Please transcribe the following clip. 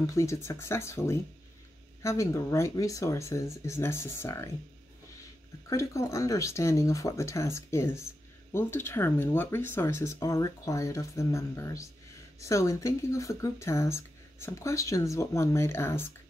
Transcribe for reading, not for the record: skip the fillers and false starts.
Completed successfully, having the right resources is necessary. A critical understanding of what the task is will determine what resources are required of the members. So in thinking of the group task, some questions what one might ask.